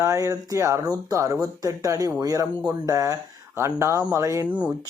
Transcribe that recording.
2668 அடி உயரம் கொண்ட அண்ணாமலையின் உச்சி.